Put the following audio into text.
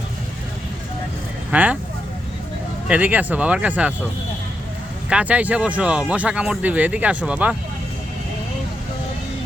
হ্যাঁ, এদিকে আসো, বাবার কাছে আসো, কাছে এসে বসো, মশা কামড় দিবে। এদিকে আসো বাবা।